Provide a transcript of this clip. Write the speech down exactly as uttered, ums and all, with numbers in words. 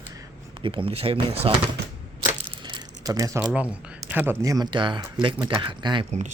เดี๋ยวผมจะใช้แบบนี้ซอ แบบนี้ซอร่อง ถ้าแบบนี้มันจะเล็กมันจะหักง่ายผมจะ